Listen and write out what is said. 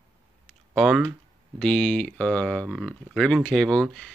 On the ribbon cable.